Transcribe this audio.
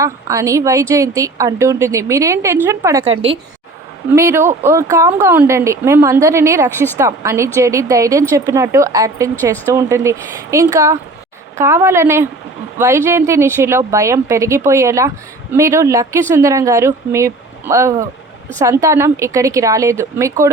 అని వైజయంతి అంటూ ఉంటుంది. మీరేం టెన్షన్ పడకండి, మీరు కామ్గా ఉండండి, మేము అందరినీ రక్షిస్తాం అని జేడి ధైర్యం చెప్పినట్టు యాక్టింగ్ చేస్తూ ఉంటుంది. ఇంకా కావాలనే వైజయంతి నిషిలో భయం పెరిగిపోయేలా, మీరు లక్కీ సుందరం గారు, మీ సంతానం ఇక్కడికి రాలేదు, మీ కొడుకు.